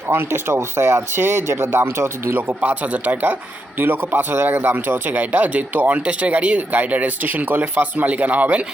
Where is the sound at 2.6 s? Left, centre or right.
Right.